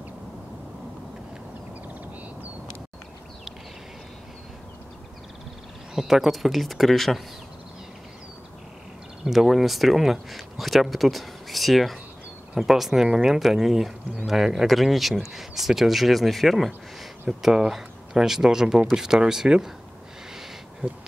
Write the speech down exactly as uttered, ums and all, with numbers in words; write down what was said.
Вот так вот выглядит крыша. Довольно стрёмно. Но хотя бы тут все опасные моменты, они ограничены. Кстати, вот железной фермы. Это раньше должен был быть второй свет. Вот.